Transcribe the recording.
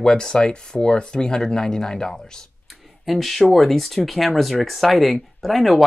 website for $399. And sure, these two cameras are exciting, but I know why